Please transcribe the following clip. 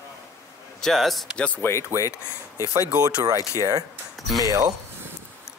Just wait. If I go to right here, mail.